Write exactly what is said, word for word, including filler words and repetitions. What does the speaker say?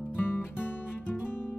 (no speech)